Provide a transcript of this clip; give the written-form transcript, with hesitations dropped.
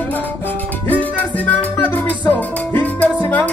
Hinter siman m'a drumi so, hinter siman.